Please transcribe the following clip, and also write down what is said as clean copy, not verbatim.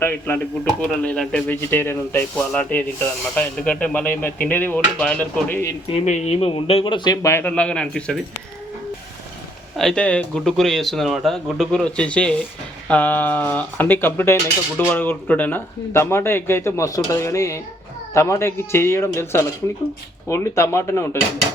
ఇట్లాంటి గుడ్డు కూర లేదంటే వెజిటేరియన్ టైపు అలాంటివి తింటుంది అనమాట. ఎందుకంటే మళ్ళీ ఈమె తినేది ఓన్లీ బాయిలర్ కోడి. ఈమె ఉండేది కూడా సేమ్ బాయిలర్ లాగానే అనిపిస్తుంది. అయితే గుడ్డు కూర చేస్తుంది అనమాట. గుడ్డు కూర వచ్చేసి అన్నీ కంప్లీట్ అయింది. ఇంకా గుడ్డు పడగొట్టుడైనా టమాటా ఎగ్ అయితే మస్తు ఉంటుంది. కానీ టమాటా ఎగ్ చేయడం తెలుసా లక్ష్మి నీకు? ఓన్లీ టమాటానే ఉంటుంది.